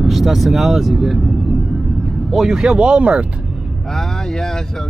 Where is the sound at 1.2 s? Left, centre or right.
Centre.